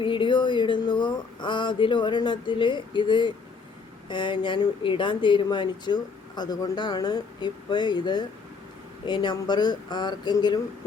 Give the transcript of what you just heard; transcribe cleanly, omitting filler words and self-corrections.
Video ഇടുന്നുവോ അതിലൊരെണ്ണത്തിൽ ഇത് ഞാൻ ഇടാൻ തീരുമാനിച്ചു. അതുകൊണ്ടാണ് ഇപ്പോൾ ഇത് ഈ നമ്പർ ആർക്കെങ്കിലും.